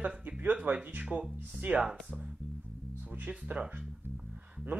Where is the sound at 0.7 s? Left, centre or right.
Right.